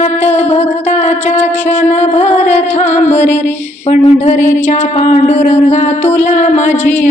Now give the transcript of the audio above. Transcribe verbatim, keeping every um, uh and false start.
भक्ताच्या क्षणभर थांब रे. पंढरीच्या पांडुरंगा तुला माझी.